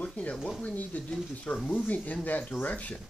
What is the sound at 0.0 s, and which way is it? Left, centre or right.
Speech, left.